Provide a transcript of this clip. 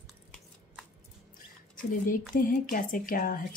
चलिए देखते हैं कैसे क्या है।